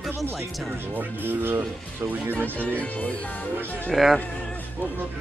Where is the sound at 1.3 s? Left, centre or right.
Right.